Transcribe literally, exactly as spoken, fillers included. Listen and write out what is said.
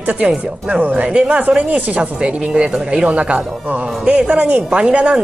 っちゃ強いんですよ。なるほどね。はい、で、まあそれに死者蘇生、リビングデッドとかいろんなカード。で、さらにバニラなん